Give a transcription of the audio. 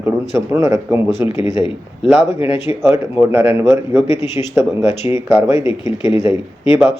कडून संपूर्ण रक्कम वसूल केली जाईल. लाभ घेण्याची अट मोडणाऱ्यांवर योग्य ती शिस्तभंगाची कारवाई देखील केली जाईल. ही बाब.